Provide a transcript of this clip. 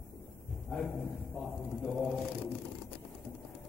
Open the fucking door.